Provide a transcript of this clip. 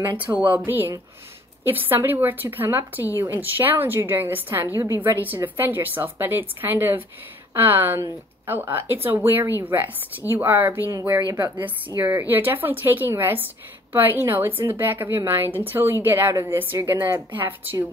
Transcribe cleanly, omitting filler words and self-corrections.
Mental well-being. If somebody were to come up to you and challenge you during this time, you would be ready to defend yourself, but it's kind of, it's a wary rest. You are being wary about this. You're definitely taking rest, but, you know, it's in the back of your mind. Until you get out of this, you're gonna have to